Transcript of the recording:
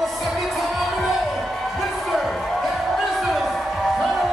Second time today, Mr. and Mrs.